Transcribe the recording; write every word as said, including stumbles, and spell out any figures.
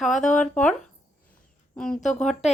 খাওয়া দাওয়ার পর তো ঘরটা।